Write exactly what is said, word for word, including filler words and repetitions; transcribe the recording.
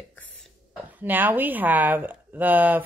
Now we have the